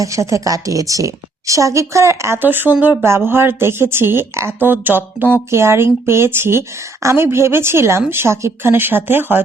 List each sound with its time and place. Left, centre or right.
0.0 s speech: right